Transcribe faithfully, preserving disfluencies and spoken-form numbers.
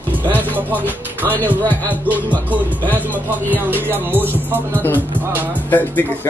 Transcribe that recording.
Bands in my pocket, I ain't never rat, I bro, you my code. Bands in my pocket, I don't really have emotion. Fucking nothing. Alright. That nigga.